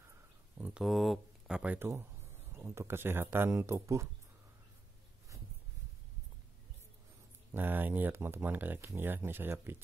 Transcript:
Untuk apa itu? Untuk kesehatan tubuh. Nah, ini ya teman-teman, kayak gini ya. Ini saya pijat.